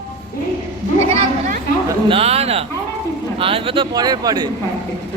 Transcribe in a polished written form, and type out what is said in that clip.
না না, আসবে তো পরের পরে।